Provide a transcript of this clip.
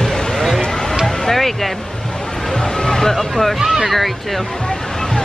Very good. But of course, sugary too.